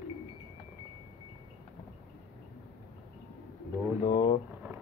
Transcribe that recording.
Do, do.